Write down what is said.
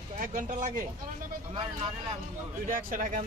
1 ঘন্টা লাগে। দুইটা 100 টাকা।